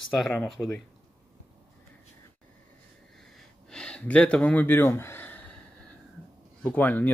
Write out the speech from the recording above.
100 граммах воды. Для этого мы берем буквально